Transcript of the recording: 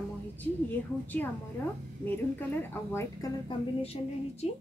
ହେଇଛି। ଇଏ ହେଉଛି ଆମର ମେରୁନ୍ କଲର୍ ଆଉ ହ୍ୱାଇଟ୍ କଲର୍ କମ୍ବିନେସନରେ ହେଇଛି।